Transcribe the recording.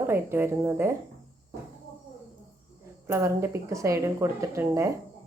Rate വരുന്നത്. ഫ്ലവറിന്റെ പിക്ക് സൈഡിൽ കൊടുത്തിട്ടുണ്ട്.